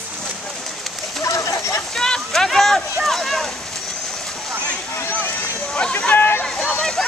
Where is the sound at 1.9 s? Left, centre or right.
Centre.